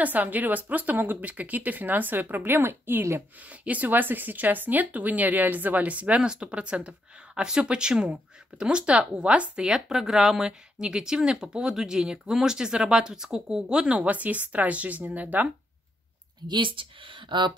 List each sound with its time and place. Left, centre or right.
0.0 s speech: right
3.4 s speech: right
9.7 s speech: centre
13.9 s speech: right